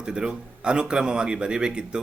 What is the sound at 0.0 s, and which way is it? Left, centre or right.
Speech, centre.